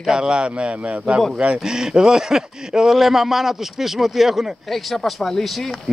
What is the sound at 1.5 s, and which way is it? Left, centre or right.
Speech, centre.